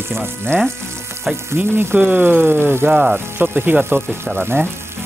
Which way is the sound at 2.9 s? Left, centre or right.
Centre.